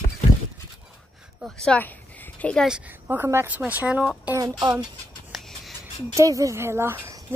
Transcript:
Oh, sorry. Hey guys, welcome back to my channel, and David Villa.